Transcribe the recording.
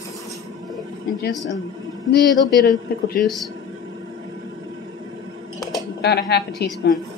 And just a little bit of pickle juice. About a half a teaspoon.